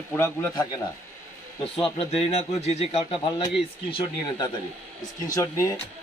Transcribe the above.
প্রোডাক্টগুলো থাকে না। তো সো আপনার দেরি না করে যে যে কালারটা ভালো লাগে স্ক্রিনশট নিয়ে নেন তাড়াতাড়ি, স্ক্রিনশট নিয়ে।